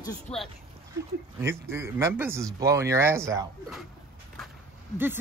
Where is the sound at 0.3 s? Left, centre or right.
Centre.